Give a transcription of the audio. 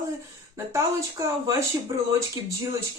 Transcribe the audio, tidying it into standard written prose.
Наталочка, ваші брелочки, бджілочки.